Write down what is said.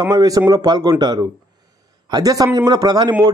సమావేశంలో పాల్గొంటారు. అదే సమయంలో ప్రధాని మోడీ.